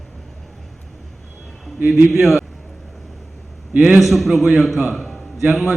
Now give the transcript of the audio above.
ఈ దివ్య యేసు ప్రభు యొక్క జన్మ.